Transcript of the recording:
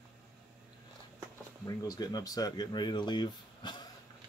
Ringo's getting upset, getting ready to leave.